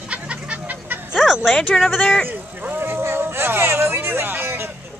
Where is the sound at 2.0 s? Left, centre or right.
Centre.